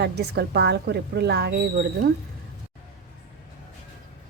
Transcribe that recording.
Cut చేసుకోవాలి. పాలకూర ఎప్పుడు లాగేయకూడదు.